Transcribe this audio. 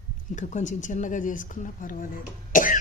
ఇంకా కొంచెం చిన్నగా చేసుకున్నా పర్వాలేదు.